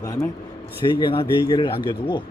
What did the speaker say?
다음에 3개나 4개를 남겨두고.